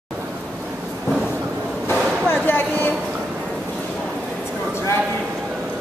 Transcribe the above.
Come on, Jackie. Let's go, Jackie.